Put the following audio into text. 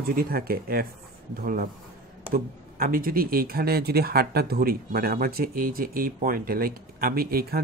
যদি থাকে এফ ধরলাম, তো আমি যদি এইখানে যদি হাতটা ধরি, মানে আমার যে এই পয়েন্টে, লাইক আমি এইখান।